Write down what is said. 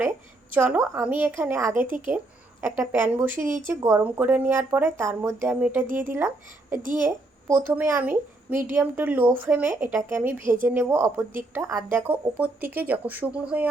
চলো আমি এখানে আগে থেকে একটা প্যান বসিয়ে দিয়েছি, গরম করে নেওয়ার পরে তার মধ্যে আমি এটা দিয়ে দিলাম। দিয়ে প্রথমে আমি medium to low ফ্লেমে এটাকে আমি ভেজে নেব অপর দিকটা। আর দেখো ওপর দিকে যখন শুকনো হয়ে